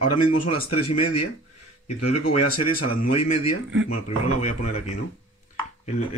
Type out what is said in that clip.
Ahora mismo son las 3:30 y entonces lo que voy a hacer es a las 9:30, bueno, primero la voy a poner aquí, ¿no? El